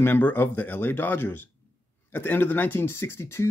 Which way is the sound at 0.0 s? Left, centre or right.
Left.